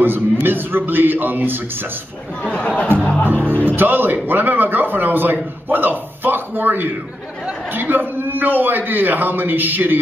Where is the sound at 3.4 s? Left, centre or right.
Right.